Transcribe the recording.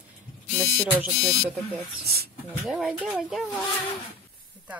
Для Сережи плетет опять. Ну, давай, давай, давай. Итак.